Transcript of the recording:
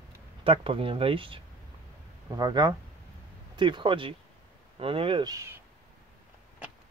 Tak powinien wejść. Uwaga. Ty, wchodzi. No nie wiesz.